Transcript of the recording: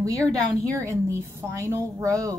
We are down here in the final row.